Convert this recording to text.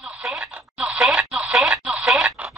C, C, C, C.